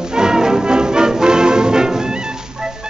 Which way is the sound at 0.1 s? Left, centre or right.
Right.